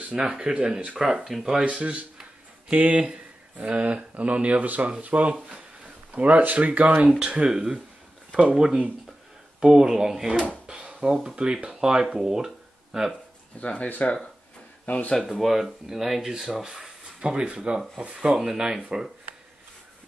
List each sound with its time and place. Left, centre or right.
0.1 s speech: centre
0.9 s speech: centre; by 6.9 s right
7.1 s speech: centre
10.5 s drawer open or close: centre
11.2 s speech: centre
13.1 s speech: left
15.1 s speech: centre